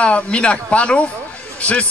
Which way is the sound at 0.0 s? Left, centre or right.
Centre.